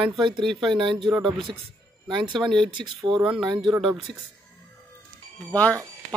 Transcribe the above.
95359066 9786419066.